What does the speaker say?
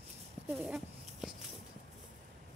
Here we are.